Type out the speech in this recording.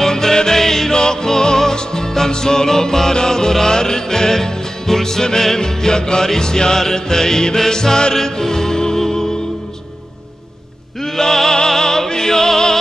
Pondré de hinojos tan solo para adorarte, dulcemente acariciarte y besar tus labios.